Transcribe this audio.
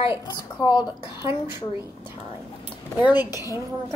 It's called Country Time. Literally came from.